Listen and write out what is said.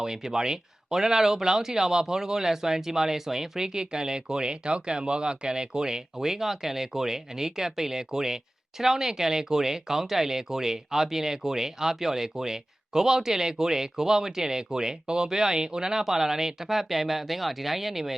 ဝင်ဖြစ်ပါတယ်။အိုနာနာတို့ဘလောင်းထီတောင်မှာဖုံးတကုန်းလက်စွမ်းကြီးမားလဲဆိုရင် free kick ကန်လဲကိုတယ်၊ဒေါက်ကန်ဘောကကန်လဲကိုတယ်၊အဝေးကကန်လဲကိုတယ်၊အနီးကပ်ပိတ်လဲကိုတယ်၊ခြေထောက်နဲ့ကန်လဲကိုတယ်၊ခေါင်းတိုက်လဲကိုတယ်၊အားပြင်းလဲကိုတယ်၊အားပြော့လဲကိုတယ်၊ဂိုးပေါက်တက်လဲကိုတယ်၊ဂိုးပေါက်မတက်လဲကိုတယ်။ကုန်ကုန်ပြောရရင်အိုနာနာပါလာတာနဲ့တစ်ဖက်ပြိုင်ဘက်အသင်းကဒီတိုင်းရက်နေမယ်။